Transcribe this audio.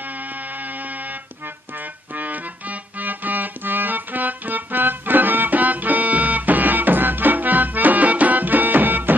(no speech)